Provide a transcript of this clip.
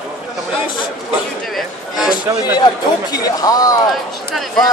You do it. Is e a' cookie, tha. She's done it now.